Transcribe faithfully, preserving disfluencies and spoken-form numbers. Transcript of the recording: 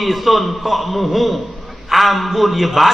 Sun ta'muhu ambun ye.